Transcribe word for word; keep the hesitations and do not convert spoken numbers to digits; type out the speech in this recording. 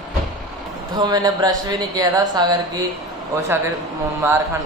तो मैंने ब्रश भी नहीं किया था सागर की और सागर मार खान।